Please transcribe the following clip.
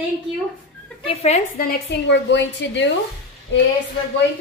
Thank you. Okay friends, the next thing we're going to do is we're going to